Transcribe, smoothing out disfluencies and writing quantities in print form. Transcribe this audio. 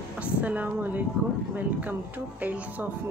അസ്സലാമു അലൈക്കും. Welcome to tales of.